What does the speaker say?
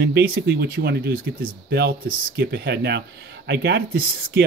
And basically what you want to do is get this belt to skip ahead. Now, I got it to skip.